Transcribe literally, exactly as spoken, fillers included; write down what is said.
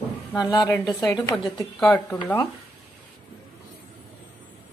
நல்லா ரெண்டு சைடும் கொஞ்சம் திக்காக இட்டுடலாம்.